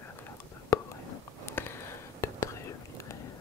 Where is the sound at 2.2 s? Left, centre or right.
Left.